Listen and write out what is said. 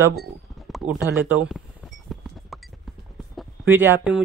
सब उठा लेता हूँ। फिर यहाँ पे।